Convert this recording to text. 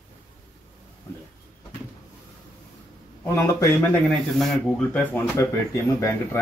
അപ്പോൾ നമ്മുടെ പേയ്മെന്റ് എങ്ങനെയാ വെച്ചിട്ടുണ്ടെങ്കിൽ Google Pay, PhonePe, Paytm, bank.